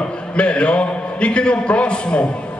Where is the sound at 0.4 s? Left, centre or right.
Left.